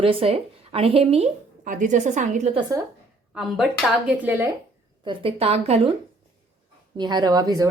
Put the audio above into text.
पुरेसं आहे. आणि हे मी आधी जसं सांगितलं तसं आंबट ताक घेतलेलं आहे, तर ते ताक घालून मी हा रवा भिजवणार.